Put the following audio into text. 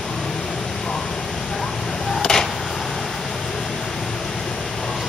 (no speech)